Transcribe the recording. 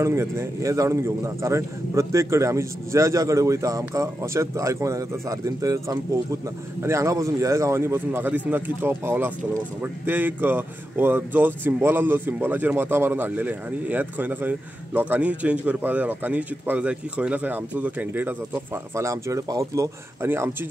जाणून घेतलें हें जाणून घेवंक ना, कारण प्रत्येक कडेन आमी ज्या ज्या कडेन वयता आमकां अशेंच आयकोंक येता सार्दीन ते काम पळोवंकूच ना. आनी हांगा पासून ह्या गांवांनी पासून म्हाका दिसना की तो पावला आसतलो कसो, बट ते एक जो सिंबॉल आसलो सिंबॉलाचेर मतां मारून हाडलेले. आनी हेंच खंय ना खंय लोकांनी चेंज करपाक जाय, लोकांनी चिंतपाक जाय की खंय ना खंय आमचो जो कॅन्डिडेट आसा तो फाल्यां आमचे कडेन पावतलो आनी आमची.